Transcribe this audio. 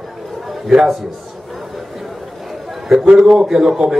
Gracias. Recuerdo que lo comencé.